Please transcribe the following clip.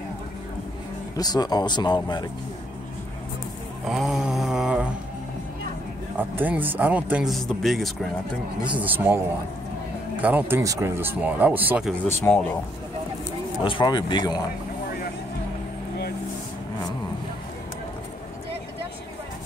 This is, oh, it's an automatic. I don't think this is the biggest screen. I think this is the smaller one. I don't think the screens are small. That would suck if it's this small though. But it's probably a bigger one.